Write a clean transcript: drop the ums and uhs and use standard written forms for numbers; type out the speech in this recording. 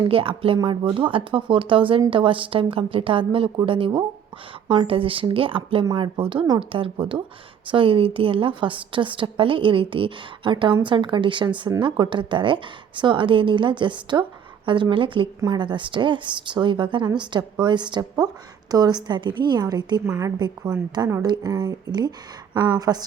Apply ಮಾಡ್ಬೋದು ಅಥವಾ 4000 watch time complete ಆದಮೇಲೂ ಕೂಡ ನೀವು ಮಾನಿಟೈಸೇಷನ್ಗೆ ಅಪ್ಲೈ ಮಾಡ್ಬೋದು. ನೋಡ್ತಾ ಇರ್ಬೋದು. ಸೊ ಈ ರೀತಿ ಎಲ್ಲ ಫಸ್ಟ್ ಸ್ಟೆಪ್ಪಲ್ಲಿ ಈ ರೀತಿ ಟರ್ಮ್ಸ್ ಆ್ಯಂಡ್ ಕಂಡೀಷನ್ಸನ್ನು ಕೊಟ್ಟಿರ್ತಾರೆ. ಸೊ ಅದೇನಿಲ್ಲ, ಜಸ್ಟು ಅದ್ರ ಮೇಲೆ ಕ್ಲಿಕ್ ಮಾಡೋದಷ್ಟೇ. ಸೊ ಇವಾಗ ನಾನು step by step ತೋರಿಸ್ತಾ ಇದ್ದೀನಿ ಯಾವ ರೀತಿ ಮಾಡಬೇಕು ಅಂತ. ನೋಡಿ, ಇಲ್ಲಿ ಫಸ್ಟ್.